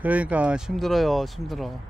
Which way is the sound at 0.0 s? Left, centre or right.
Centre.